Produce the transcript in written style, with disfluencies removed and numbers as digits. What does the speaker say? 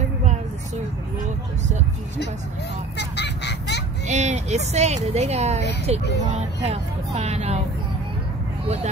Everybody to serve the Lord, to accept Jesus Christ in their heart. And it's sad that they gotta take the wrong path to find out what